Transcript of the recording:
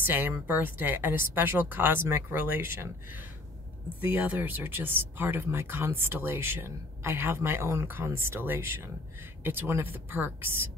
Same birthday and a special cosmic relation. The others are just part of my constellation. I have my own constellation. It's one of the perks.